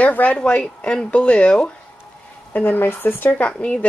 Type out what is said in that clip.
They're red, white, and blue. And then my sister got me